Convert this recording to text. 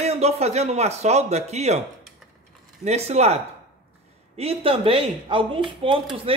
Andou fazendo uma solda aqui, ó, nesse lado. E também alguns pontos